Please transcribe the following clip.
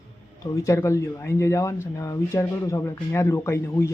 તો વિચાર કરી લ્યો, અહીં જવાનું છે ને વિચાર કરું છું આપણે કે ત્યાં જ રોકાઈને હુઈ.